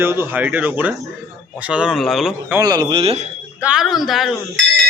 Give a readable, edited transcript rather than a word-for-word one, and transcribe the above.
যেহেতু হাইটের ওপরে অসাধারণ লাগলো। কেমন লাগলো পুজো দিয়ে? দারুণ দারুণ।